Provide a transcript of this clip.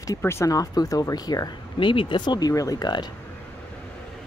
50% off booth over here. Maybe this will be really good.